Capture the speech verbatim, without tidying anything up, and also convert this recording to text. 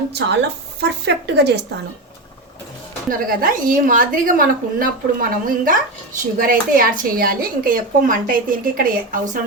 చాలా పర్ఫెక్ట్గా చేస్తాను. ఉన్నారు కదా, ఈ మాదిరిగా మనకు ఉన్నప్పుడు మనము ఇంకా షుగర్ అయితే యాడ్ చేయాలి. ఇంకా ఎక్కువ మంట అయితే ఇంకా ఇక్కడ అవసరం.